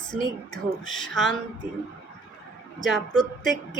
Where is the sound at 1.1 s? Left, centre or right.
Centre.